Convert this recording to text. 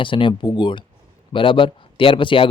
અને ભૂગોળ, બરાબર. ત્યાર પછી આગળ.